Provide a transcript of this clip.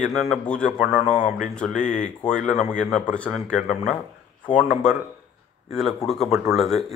என்னென்ன பூஜை பண்ணணும் அப்படின்னு சொல்லி கோயிலில் நமக்கு என்ன பிரச்சனைன்னு கேட்டோம்னா ஃபோன் நம்பர் இதில் கொடுக்கப்பட்டுள்ளது.